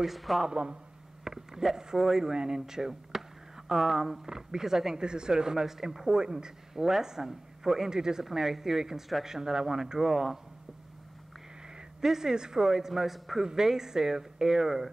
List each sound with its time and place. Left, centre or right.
0.0 s a man's voice: centre
0.5 s a man's voice: right
12.0 s speech: centre